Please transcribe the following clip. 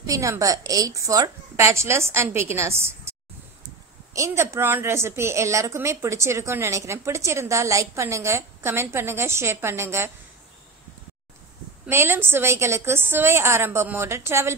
Number 8 for bachelors and beginners. இந்த PRAN recipe எல்லாருக்குமே பிடிச்சிருக்கும்னு நினைக்கிறேன். பிடிச்சிருந்தா லைக் பண்ணுங்க, கமெண்ட் பண்ணுங்க, ஷேர் பண்ணுங்க. மேலும் சுவைகளுக்கு சுவை ஆரம்பமோட டிராவல்.